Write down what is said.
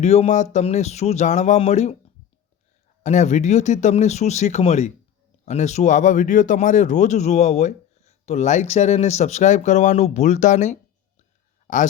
વિડીયોમાં તમને શું જાણવા મળ્યું અને આ વિડીયોથી તમને શું શીખ મળી અને શું આવા વિડીયો તમારે રોજ જોવા હોય તો લાઇક, શેર અને સબસ્ક્રાઈબ કરવાનું ભૂલતા નહીં. આ.